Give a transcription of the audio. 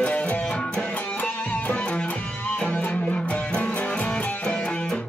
(no speech)